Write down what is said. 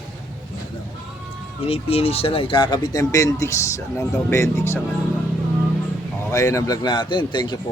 Ano, pinipinish na lang, ikakabit ng Bendix. Ano daw, Bendix ang ano. Okay na vlog natin. Thank you po.